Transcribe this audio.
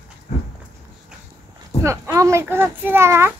हाँ, मेरे को सबसे ज्यादा।